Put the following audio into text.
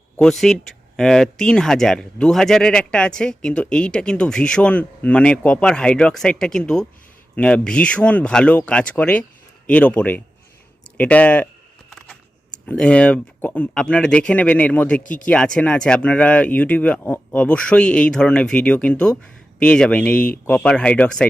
কোসিড 3000, 2000-এর একটা আছে, কিন্তু এইটা কিন্তু ভীষণ, মানে কপার হাইড্রক্সাইডটা কিন্তু ভীষণ ভালো কাজ করে এর ওপরে। এটা আপনারা দেখে নেবেন এর মধ্যে কি কি আছে না আছে। আপনারা ইউটিউবে অবশ্যই এই ধরনের ভিডিও কিন্তু পেয়ে যাবেন এই কপার হাইড্রক্সাইড।